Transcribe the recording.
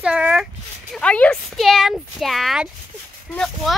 Sir, are you Stan's dad? No, what?